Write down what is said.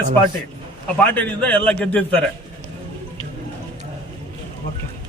Party, ಆ ಪಾರ್ಟಿನಿಂದ ಎಲ್ಲ ಗೆದ್ದಿರ್ತಾರೆ.